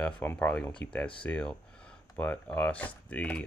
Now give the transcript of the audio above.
I'm probably gonna keep that sealed. But the